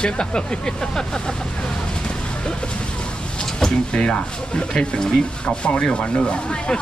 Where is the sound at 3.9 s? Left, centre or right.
Left.